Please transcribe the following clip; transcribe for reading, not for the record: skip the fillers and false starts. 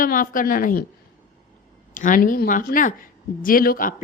माफ करणार नाही. आणि माफ ना, जे लोक.